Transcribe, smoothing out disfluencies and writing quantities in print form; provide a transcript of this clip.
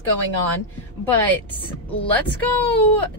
Going on, but let's go.